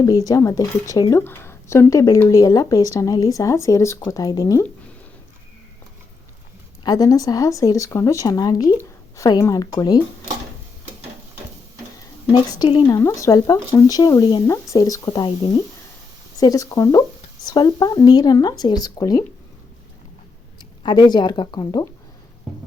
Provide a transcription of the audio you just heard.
ಬೀಜ ಮತ್ತು ಹುಚ್ಚೆಳ್ಳು, ಶುಂಠಿ ಬೆಳ್ಳುಳ್ಳಿ ಎಲ್ಲ ಪೇಸ್ಟನ್ನು ಇಲ್ಲಿ ಸಹ ಸೇರಿಸ್ಕೋತಾ ಇದ್ದೀನಿ. ಅದನ್ನು ಸಹ ಸೇರಿಸ್ಕೊಂಡು ಚೆನ್ನಾಗಿ ಫ್ರೈ ಮಾಡ್ಕೊಳ್ಳಿ. ನೆಕ್ಸ್ಟ್ ಇಲ್ಲಿ ನಾನು ಸ್ವಲ್ಪ ಹುಣಸೆ ಹುಳಿಯನ್ನು ಸೇರಿಸ್ಕೊತಾ ಇದ್ದೀನಿ. ಸೇರಿಸ್ಕೊಂಡು ಸ್ವಲ್ಪ ನೀರನ್ನು ಸೇರಿಸ್ಕೊಳ್ಳಿ ಅದೇ ಜಾರ್ಗೆ ಹಾಕ್ಕೊಂಡು.